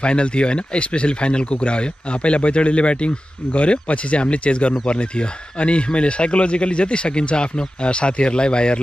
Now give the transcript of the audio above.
Final थियो होइन, specially फाइनलको कुरा हो यो। पहिला बैतडीले ब्याटिङ गर्यो, पछि चाहिँ हामीले चेज गर्नुपर्ने थियो। अनि मैले साइकोलोजिकली जति सकिन्छ आफ्नो साथीहरूलाई, भाइहरूलाई।